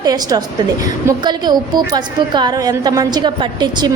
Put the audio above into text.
Taste వస్తుంది. ముక్కలకి ఉప్పు, పసుపు, కారం ఎంత మంచిగా పట్టించి.